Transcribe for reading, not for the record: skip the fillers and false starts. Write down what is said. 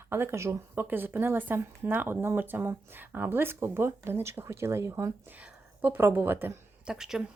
Але кажу, поки зупинилася на одному цьому блиску, бо донечка хотіла його попробувати. Так що.